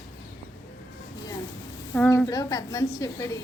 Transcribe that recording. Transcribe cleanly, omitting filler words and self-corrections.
ఇప్పుడు పెద్ద మనిషి చెప్పాడు.